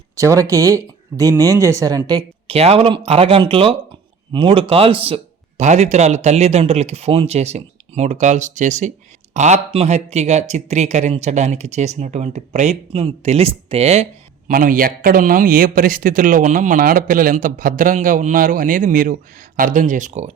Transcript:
చివరికి దీన్ని ఏం చేశారంటే కేవలం అరగంటలో 3 కాల్స్ బాధితురాలు తల్లిదండ్రులకి ఫోన్ చేసి 3 కాల్స్ చేసి ఆత్మహత్యగా చిత్రీకరించడానికి చేసినటువంటి ప్రయత్నం తెలిస్తే మనం ఎక్కడున్నాం, ఏ పరిస్థితుల్లో ఉన్నాం, మన ఆడపిల్లలు ఎంత భద్రంగా ఉన్నారు అనేది మీరు అర్థం చేసుకోవచ్చు.